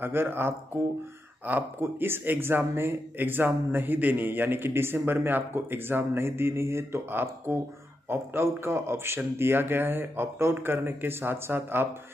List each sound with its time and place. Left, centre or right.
0.0 s a man's voice: right
1.8 s a man's voice: right